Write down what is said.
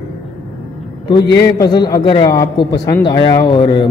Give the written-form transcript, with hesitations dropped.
तो ये पज़ल अगर आपको पसंद आया और।